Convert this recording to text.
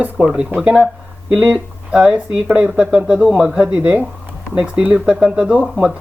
ಕೇಳಿಸ್ಕೊಳ್ರಿ, ಓಕೆನಾ? ಇಲ್ಲಿ ಎಸ್, ಈ ಕಡೆ ಇರ್ತಕ್ಕಂಥದ್ದು ಮಗಧ್ ಇದೆ. ನೆಕ್ಸ್ಟ್ ಇಲ್ಲಿ ಇರ್ತಕ್ಕಂಥದ್ದು.